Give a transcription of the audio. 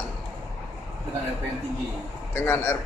Dengan RPM tinggi. Dengan